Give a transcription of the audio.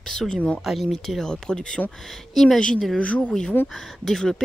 Absolument à limiter leur reproduction. Imaginez le jour où ils vont développer.